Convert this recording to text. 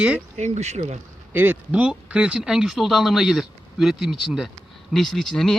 En güçlü olan. Evet, bu kraliçenin en güçlü olduğu anlamına gelir. Üretim içinde, nesil içinde. Niye?